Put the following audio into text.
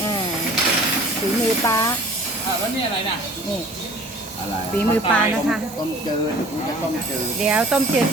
ฝีมือป้า แล้วนี่อะไรนะ นี่ อะไร ฝีมือปลานะคะ ต้มจืดกูจะต้มจืด เดี๋ยวต้มจืด.